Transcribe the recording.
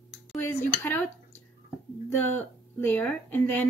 Is you cut out the layer and then